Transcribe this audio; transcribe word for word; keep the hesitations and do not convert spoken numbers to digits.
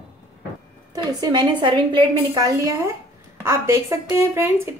तो इसे मैंने सर्विंग प्लेट में निकाल लिया है। आप देख सकते हैं फ्रेंड्स।